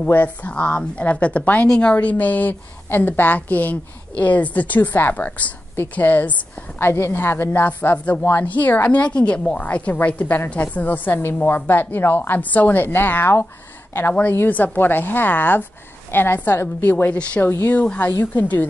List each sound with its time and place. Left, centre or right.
0.0 s a woman's voice: left
6.8 s a woman's voice: left